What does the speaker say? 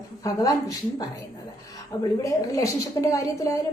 ഭഗവാൻ കൃഷ്ണൻ പറയുന്നത്. അപ്പോൾ ഇവിടെ റിലേഷൻഷിപ്പിന്റെ കാര്യത്തിലായാലും.